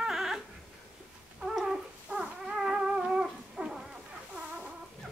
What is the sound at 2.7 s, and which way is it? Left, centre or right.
Music, centre.